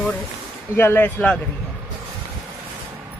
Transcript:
और या लेस लाग रही है।